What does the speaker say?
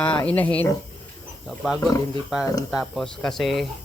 Inahin. So, pagod, hindi pa natapos kasi.